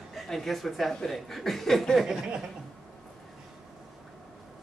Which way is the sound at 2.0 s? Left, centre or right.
Centre.